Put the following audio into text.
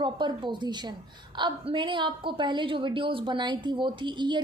Proper position. अब मैंने आपको पहले जो वीडियोस बनाई थी वो थी ईयर।